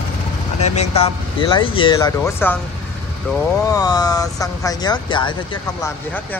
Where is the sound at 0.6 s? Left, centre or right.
Left.